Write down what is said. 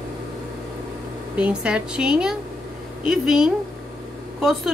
Bem certinha. E vim costurar.